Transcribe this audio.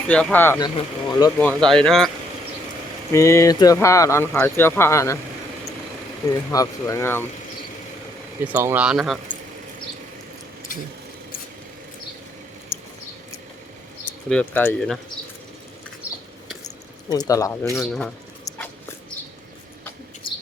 เสื้อผ้านะฮะอ๋อรถมอเตอร์ไซค์นะฮะ มีเสื้อผ้าร้านขายเสื้อผ้านะ นี่ครับสวยงาม มีสองร้านนะฮะ เลือกไกลอยู่นะ นู่นตลาดอยู่นู่นนะฮะ